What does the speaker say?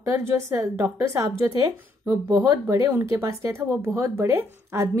Doctor साहब जो थे वो बहुत बड़े, उनके पास क्या था, वो बहुत बड़े आदमी।